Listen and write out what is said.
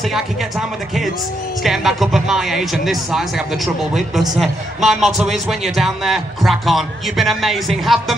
See, I can get down with the kids. It's getting back up at my age and this size I have the trouble with, but my motto is when you're down there, crack on. You've been amazing. Have the